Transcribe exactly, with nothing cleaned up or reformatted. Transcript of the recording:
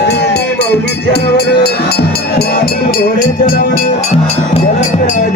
माऊलीच्या नावानं, बादल घोड्याच्या नावानं.